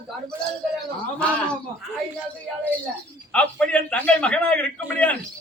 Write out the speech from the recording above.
அப்படி என் தங்கை மகனாக இருக்கும்படியான.